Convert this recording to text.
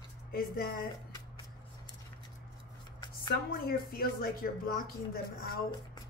Is that someone here feels like you're blocking them out.